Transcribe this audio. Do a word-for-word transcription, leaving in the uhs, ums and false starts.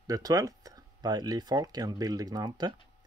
The Twelfth by Lee Falk and Bill Lignante.